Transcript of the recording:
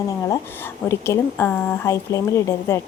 നിങ്ങൾ ഒരിക്കലും ഹൈ ഫ്ലെയിമിൽ ഇടരുത്.